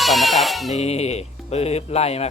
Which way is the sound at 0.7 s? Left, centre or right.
Left.